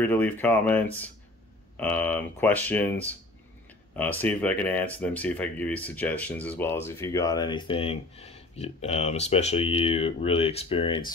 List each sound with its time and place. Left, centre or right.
0.0 s speech: centre